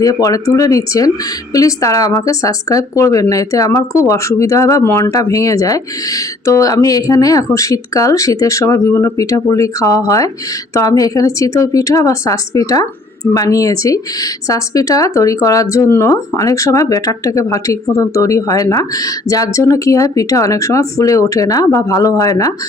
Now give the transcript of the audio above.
দিয়ে পরে তুলে নিচ্ছেন, প্লিজ তারা আমাকে সাবস্ক্রাইব করবেন না, এতে আমার খুব অসুবিধা হয় বা মনটা ভেঙে যায়। তো আমি এখানে এখন শীতকাল, শীতের সময় বিভিন্ন পিঠাপুলি খাওয়া হয়। তো আমি এখানে চিতই পিঠা বা সাস পিঠা বানিয়েছি। সাস পিঠা তৈরি করার জন্য অনেক সময় ব্যাটারটাকে ঠিক মতন তৈরি হয় না, যার জন্য কী হয়, পিঠা অনেক সময় ফুলে ওঠে না বা ভালো হয় না।